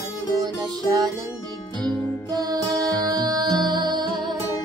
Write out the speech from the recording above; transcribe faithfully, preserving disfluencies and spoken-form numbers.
Mo na siya ng bibingka.